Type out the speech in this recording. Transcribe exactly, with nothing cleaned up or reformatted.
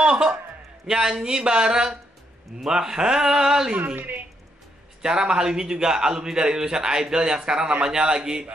Nyanyi bareng Mahalini. Secara Mahalini juga alumni dari Indonesian Idol yang sekarang namanya lagi.